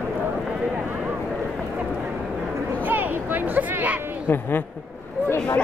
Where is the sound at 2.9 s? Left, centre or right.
Right.